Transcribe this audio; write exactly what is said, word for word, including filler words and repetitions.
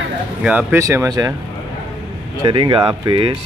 Nggak habis ya Mas ya. Jadi nggak habis.